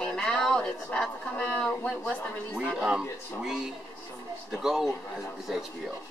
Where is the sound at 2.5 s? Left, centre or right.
Centre.